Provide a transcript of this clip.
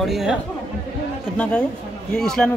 और ये है कितना का है ये? इस लाइन में।